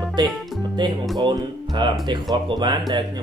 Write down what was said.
ម្ទេសបងប្អូនប្រើម្ទេសគ្រាប់ក៏បានតែខ្ញុំ។